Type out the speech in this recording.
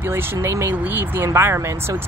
Population, they may leave the environment. So it's